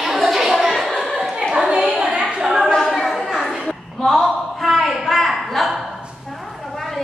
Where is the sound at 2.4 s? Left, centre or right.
Centre.